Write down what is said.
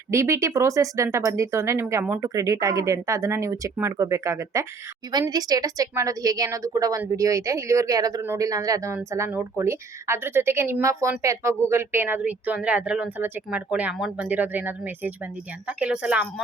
DBT processed ಅಂತ ಬಂದಿತ್ತು ಅಂದರೆ ನಿಮಗೆ ಅಮೌಂಟು ಕ್ರೆಡಿಟ್ ಆಗಿದೆ ಅಂತ. ಅದನ್ನು ನೀವು ಚೆಕ್ ಮಾಡ್ಕೋಬೇಕಾಗುತ್ತೆ. ಯುವನಿಧಿ ಸ್ಟೇಟಸ್ ಚೆಕ್ ಮಾಡೋದು ಹೇಗೆ ಅನ್ನೋದು ಕೂಡ ಒಂದು ವಿಡಿಯೋ ಇದೆ. ಇಲ್ಲಿವರೆಗೂ ಯಾರಾದರೂ ನೋಡಿಲ್ಲ ಅಂದರೆ ಅದನ್ನ ಒಂದ್ಸಲ ನೋಡ್ಕೊಳ್ಳಿ. ಅದ್ರ ಜೊತೆಗೆ ನಿಮ್ಮ ಫೋನ್ ಪೇ ಅಥವಾ ಗೂಗಲ್ ಪೇ ಏನಾದರೂ ಇತ್ತು ಅಂದರೆ ಅದರಲ್ಲಿ ಒಂದ್ಸಲ ಚೆಕ್ ಮಾಡ್ಕೊಳ್ಳಿ, ಅಮೌಂಟ್ ಬಂದಿರೋದ್ರ ಏನಾದರೂ ಮೆಸೇಜ್ ಬಂದಿದೆಯಾ ಅಂತ. ಕೆಲವು ಸಲ ಅಮೌಂಟ್.